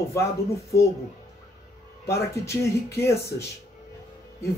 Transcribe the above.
Provado no fogo, para que te enriqueças e